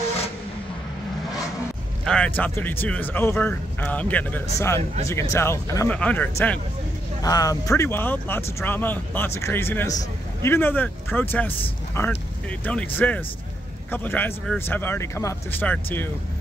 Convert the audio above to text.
All right, top 32 is over. I'm getting a bit of sun, as you can tell, and I'm under a tent. Pretty wild, lots of drama, lots of craziness. Even though the protests don't exist, a couple of drivers have already come up to start to